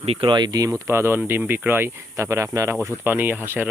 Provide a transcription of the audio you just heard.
বিক্রয়, ডিম উৎপাদন, ডিম বিক্রয়, তারপরে আপনার ওষুধ পানি, হাঁসের।